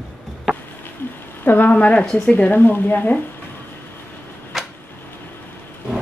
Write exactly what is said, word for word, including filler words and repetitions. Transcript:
तवा हमारा अच्छे से गर्म हो गया है।